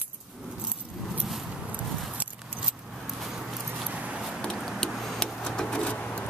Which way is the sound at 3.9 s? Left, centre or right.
Right.